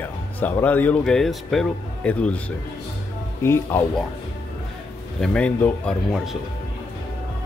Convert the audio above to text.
Sabrá Dios lo que es, pero es dulce. Y agua. Tremendo almuerzo.